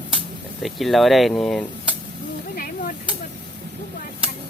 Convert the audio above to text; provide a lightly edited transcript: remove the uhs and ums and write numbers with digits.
แต่กินเราได้นี่ หมูไปไหนหมดคือบ่อัน